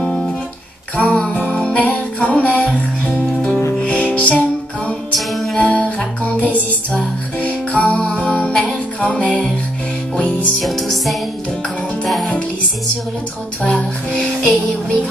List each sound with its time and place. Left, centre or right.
0.0 s music: centre
3.8 s music: left
5.1 s music: centre
5.6 s music: left
10.6 s music: centre
13.7 s music: left